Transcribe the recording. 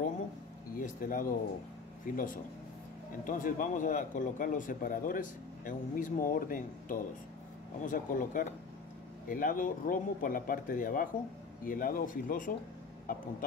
Romo y este lado filoso. Entonces vamos a colocar los separadores en un mismo orden todos. Vamos a colocar el lado romo por la parte de abajo y el lado filoso apuntado.